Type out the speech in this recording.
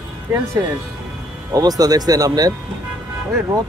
তেল শেষ। অবস্থা দেখছেন আপনার? ওই রোদ।